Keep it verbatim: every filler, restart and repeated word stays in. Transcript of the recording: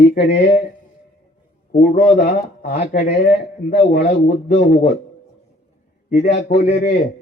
ಈ ಕಡೆ ಕೂಡೋದ, ಆ ಕಡೆಯಿಂದ ಒಳಗೆ ಉದ್ದ ಹೋಗೋದು. ಇದ್ಯಾಕೆ ಹೋಲಿರಿ?